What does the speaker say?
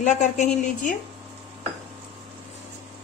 गीला करके ही लीजिए।